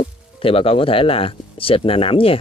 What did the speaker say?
Thì bà con có thể là xịt là nấm nha.